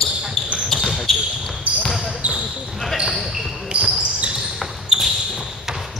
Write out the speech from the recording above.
入ってる。